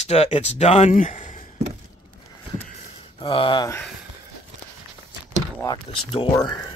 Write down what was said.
It's done. Lock this door.